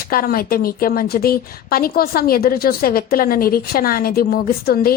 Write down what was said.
పరిష్కారం అయితే మీకే మంచిది. పని కోసం ఎదురు చూసే వ్యక్తులను నిరీక్షణ అనేది ముగిస్తుంది.